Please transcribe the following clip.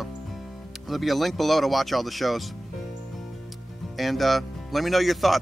There'll be a link below to watch all the shows. And let me know your thoughts.